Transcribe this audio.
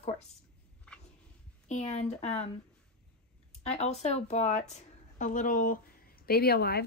Course. And I also bought a little Baby Alive.